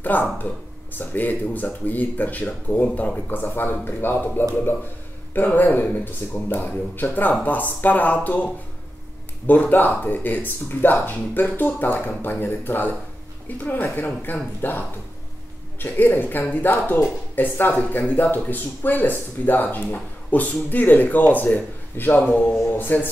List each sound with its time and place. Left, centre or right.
0.0 s a man's voice: left
9.5 s a man's voice: left
15.8 s a man's voice: left